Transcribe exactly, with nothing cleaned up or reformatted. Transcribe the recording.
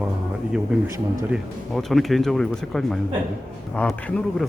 와, 이게 오백육십만 원짜리. 어, 저는 개인적으로 이거 색감이 많이 나는데. 아, 펜으로 그려서.